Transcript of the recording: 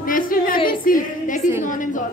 Natural में आते हैं silk, that is known as.